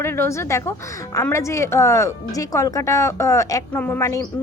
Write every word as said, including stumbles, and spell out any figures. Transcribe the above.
রোজে দেখো আমরা যে যে কলকাতা এক নম্বর মানে।